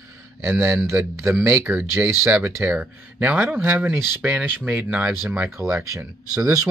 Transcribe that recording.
And then the maker, J. Sabater. Now, I don't have any Spanish-made knives in my collection. So this